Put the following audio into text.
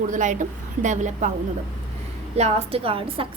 കൂടുതലായിട്ടും ഡെവലപ്പ് ആവുന്നത്. Last card.